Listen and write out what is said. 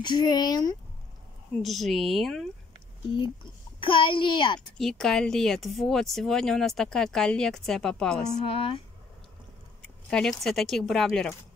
Джин. Джин. И Колетт. И Колетт. Вот, сегодня у нас такая коллекция попалась. Ага. Коллекция таких бравлеров.